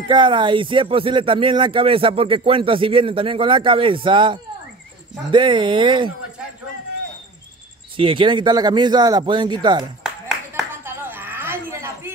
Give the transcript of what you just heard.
Cara y si es posible también la cabeza, porque cuenta si vienen también con la cabeza de... Si quieren quitar la camisa, la pueden quitar.